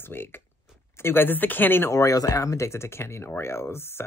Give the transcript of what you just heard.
Week. You guys, it's the candy and Oreos. I'm addicted to candy and Oreos.